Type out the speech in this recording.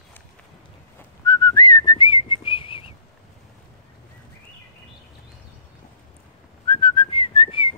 (no speech)